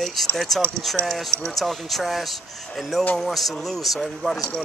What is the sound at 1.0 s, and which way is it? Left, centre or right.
Speech, right.